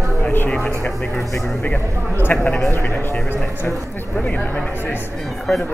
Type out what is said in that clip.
I assume it'll get bigger and bigger and bigger. It's 10th anniversary next year, isn't it? So it's brilliant. I mean, it's incredible.